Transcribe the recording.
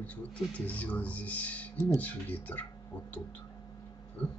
Вот это сделать здесь image editor. Вот тут. Да?